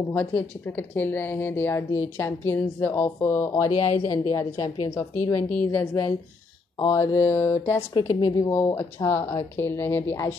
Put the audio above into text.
बहुत ही अच्छी क्रिकेट खेल रहे हैं। They are the champions of ODIs and they are the champions of T20s as well. और टेस्ट क्रिकेट में भी वो अच्छा खेल रहे हैं। अभी।